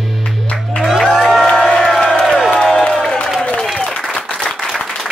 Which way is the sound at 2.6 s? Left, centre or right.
Centre.